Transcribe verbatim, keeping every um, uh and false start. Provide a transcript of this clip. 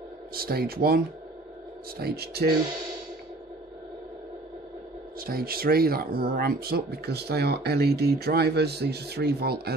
Stage one, stage two, stage three. That ramps up because they are L E D drivers. These are three volt